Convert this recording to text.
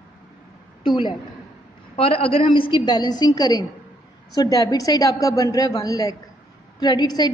2 lakh. और अगर हम इसकी बैलेंसिंग करें, सो डेबिट साइड आपका बन रहा है 1 लाख, क्रेडिट साइड।